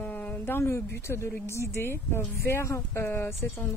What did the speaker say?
dans le but de le guider vers cet endroit.